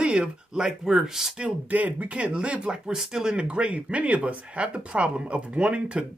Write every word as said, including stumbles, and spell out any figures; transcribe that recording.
Live like we're still dead. We can't live like we're still in the grave. Many of us have the problem of wanting to